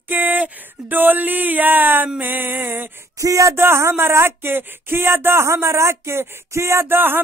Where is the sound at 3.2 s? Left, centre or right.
Right.